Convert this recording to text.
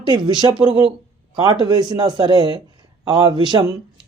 విషపురుగు కాటు వేసినా సరే ఆ విషం.